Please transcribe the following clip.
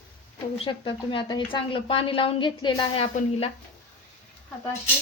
बघू शकता तुम्ही, आता हे चांगलं पाणी लावून घेतलेलं आहे आपण हिला. आता असे.